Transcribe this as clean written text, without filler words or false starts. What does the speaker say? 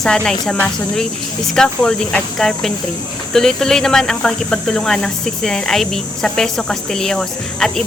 Sanay sa masonry, scaffolding at carpentry. Tuloy-tuloy naman ang pakikipagtulungan ng 69IB sa Peso Castillejos at